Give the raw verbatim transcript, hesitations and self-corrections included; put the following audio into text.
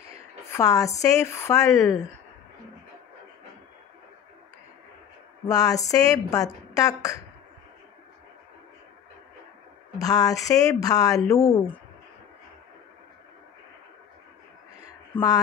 फा से फल, वा से बत्तख, भा से भालू। मा।